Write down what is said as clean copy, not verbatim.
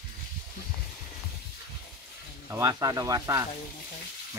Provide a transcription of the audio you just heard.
Dawasa, dawasa.